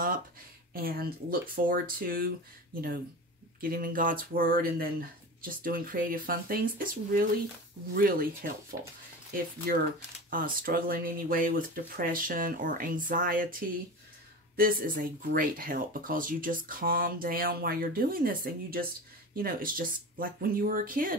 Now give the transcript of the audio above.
Up and look forward to, you know, getting in God's Word and then just doing creative fun things. It's really, really helpful if you're struggling anyway with depression or anxiety. This is a great help because you just calm down while you're doing this, and you just, you know, it's just like when you were a kid.